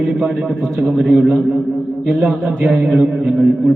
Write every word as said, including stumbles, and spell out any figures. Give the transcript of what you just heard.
വെളിപ്പാടിന്റെ പുസ്തകം വരെയുള്ള എല്ലാ അധ്യായങ്ങളും ഞങ്ങൾ.